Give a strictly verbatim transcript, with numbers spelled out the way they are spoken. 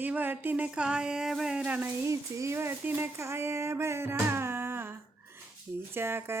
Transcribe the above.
वटीन काय भरा नाही, चिवटीन काय भरा हिच्या.